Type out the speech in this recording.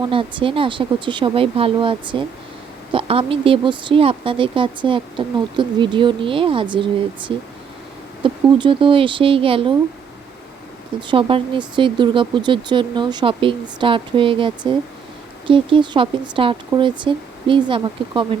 আছেন? আশা করছি সবাই ভালো আছেন। তো আমি দেবশ্রী আপনাদের কাছে একটা নতুন ভিডিও নিয়ে হাজির হয়েছি। তো পুজো তো এসেই গেল, সবার নিশ্চয়ই দুর্গাপুজোর জন্য শপিং স্টার্ট হয়ে গেছে। কে কে শপিং স্টার্ট করেছেন প্লিজ আমাকে কমেন্ট।